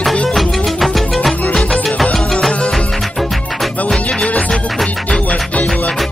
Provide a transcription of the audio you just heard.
Bawenye byolese kukulidde wadde.